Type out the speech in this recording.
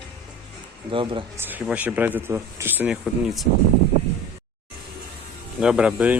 Dobra, chyba się brać za to czyszczenie chłodnicy. Dobra, byli.